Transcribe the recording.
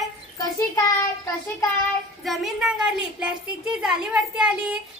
कशी काय, कशी काय? जमीन नांगरली, प्लॅस्टिकची जाली वरती आली.